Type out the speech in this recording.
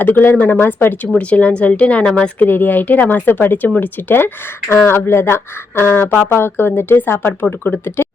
அதுக்குள்ளே நம்ம நமாஸ் படித்து முடிச்சிடலான்னு சொல்லிட்டு நான் நமாஸ்க்கு ரெடி ஆகிட்டு நமாஸை படித்து முடிச்சுட்டேன். அவ்வளோதான். பாப்பாவுக்கு வந்துட்டு சாப்பாடு போட்டு கொடுத்துட்டு.